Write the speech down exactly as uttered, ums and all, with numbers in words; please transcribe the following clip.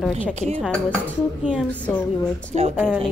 Our check-in time was two P M, so we were too Okay, early.